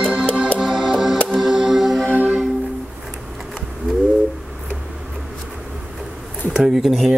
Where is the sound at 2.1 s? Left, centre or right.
Right.